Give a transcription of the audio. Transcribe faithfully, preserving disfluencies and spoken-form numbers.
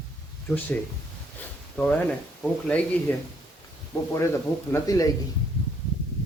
જોશે. તો હવે હે ને ભૂખ લાગી છે, બપોરે તો ભૂખ નથી લાગી.